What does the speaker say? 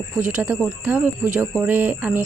পুজোটা তো করতে হবে, পুজো করে আমি।